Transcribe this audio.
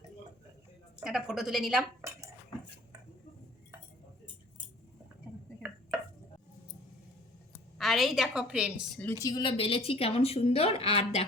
একটা ফটো তুলে নিলাম। আর এই দেখো ফ্রেন্ডস, লুচিগুলো বেলেছি কেমন সুন্দর। আর দেখো।